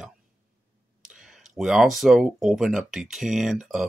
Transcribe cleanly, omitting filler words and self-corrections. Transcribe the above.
We also open up the can of